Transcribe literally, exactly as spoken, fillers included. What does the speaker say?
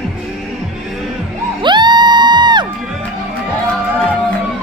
Woo!